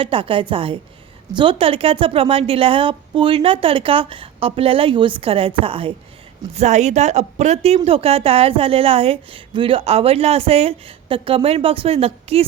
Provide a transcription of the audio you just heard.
टाकायचा आहे. जो तडक्याचं प्रमाण दिलं आहे, हा पूर्ण तडका आपल्याला यूज करायचा आहे. जाळीदार अप्रतिम ढोकळा तयार झालेला आहे. व्हिडिओ आवडला असेल तर कमेंट बॉक्समध्ये नक्की.